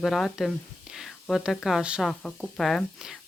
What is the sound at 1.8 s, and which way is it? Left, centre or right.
Speech, centre.